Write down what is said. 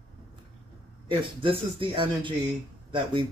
If this is the energy that we've